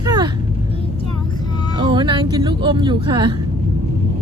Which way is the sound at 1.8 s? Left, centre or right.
Centre.